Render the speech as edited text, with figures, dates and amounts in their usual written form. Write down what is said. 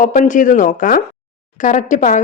Open ചെയ്ത് നോക്കാം. Correct.